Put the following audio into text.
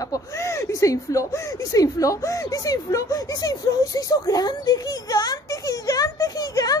Y se infló, y se infló, y se infló, y se infló, y se hizo grande, gigante, gigante, gigante.